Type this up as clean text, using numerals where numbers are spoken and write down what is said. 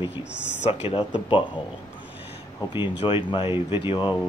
Make you suck it out the butthole. Hope you enjoyed my video.